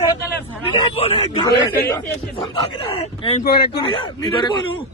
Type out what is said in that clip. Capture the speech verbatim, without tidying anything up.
నేను పోను, ఇంకొకరు ఎక్కు. నేను పోను.